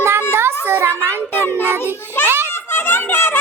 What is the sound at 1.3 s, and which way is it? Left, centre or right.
Child singing, left.